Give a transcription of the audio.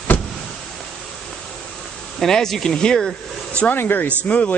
And as you can hear, it's running very smoothly.